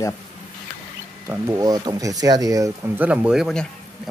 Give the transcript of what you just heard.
Đẹp. Toàn bộ tổng thể xe thì còn rất là mới các bác nhé.